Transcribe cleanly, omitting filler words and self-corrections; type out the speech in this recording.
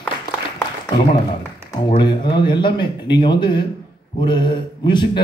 ரொம்ப நல்லா இருக்கு அவங்களுடைய, அதாவது எல்லாமே நீங்கள் வந்து ஒரு மியூசிக்.